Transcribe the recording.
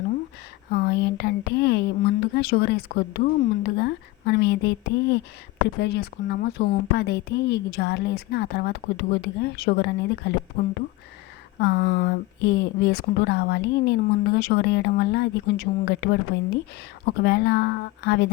ఏంటంటే ముందుగా షుగర్ వేసుకోవద్దు. ముందుగా మనం ఏదైతే ప్రిపేర్ చేసుకున్నామో సోంపు అదైతే ఈ జార్లో వేసుకుని ఆ తర్వాత కొద్ది కొద్దిగా షుగర్ అనేది కలుపుకుంటూ వేసుకుంటూ రావాలి. నేను ముందుగా షుగర్ వేయడం వల్ల అది కొంచెం గట్టిపడిపోయింది. ఒకవేళ ఆ విధంగా.